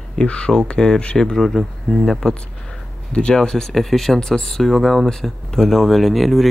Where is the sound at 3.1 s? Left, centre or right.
Left.